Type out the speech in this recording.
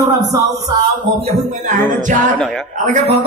สำหรับสองสาวผมอย่าเพิ่งไปไหนนะจ๊ะ เอาละครับขอ